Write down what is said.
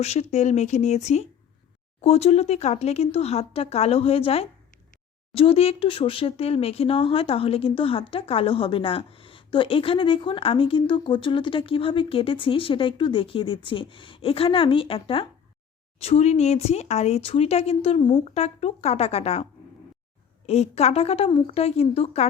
সর্ষের তেল মেখে নিয়েছি। কচুরলতি কাটলে কিন্তু হাতটা কালো হয়ে যায়। যদি একটু সর্ষের তেল মেখে নেওয়া হয় তাহলে কিন্তু হাতটা কালো হবে না। তো এখানে দেখুন আমি কিন্তু কচুরলতিটা কিভাবে কেটেছি সেটা একটু দেখিয়ে দিচ্ছি। এখানে আমি একটা ছুরি নিয়েছি, আর এই ছুরিটা কিন্তু মুখটা একটু কাটা কাটা। এই কাটা কাটা মুখটাই কিন্তু।